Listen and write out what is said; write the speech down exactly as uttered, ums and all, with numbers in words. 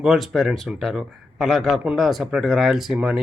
Girls parents ఉంటారు. అలా కాకుండా సపరేట్గా రాయలసీమ అని.